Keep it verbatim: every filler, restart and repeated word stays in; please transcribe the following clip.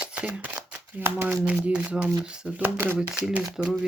Я маю надію, з вами все добре. Ви цілі, здорові.